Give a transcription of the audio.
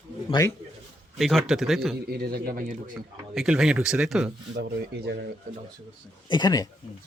ভাই, এই ঘরটাতে, তাই তো? এই জায়গাটা ভেঙে ঢুকছে। এগুলো ভেঙে ঢুকছে, তাই তো? তারপরে এই জায়গায় ধ্বংস করছে। এখানে?